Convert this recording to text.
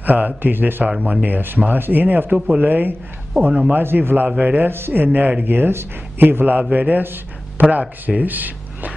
της δυσαρμονίας μας είναι αυτό που λέει, ονομάζει βλαβερές ενέργειες ή βλαβερές πράξεις.